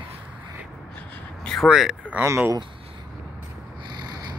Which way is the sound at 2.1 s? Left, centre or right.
Centre.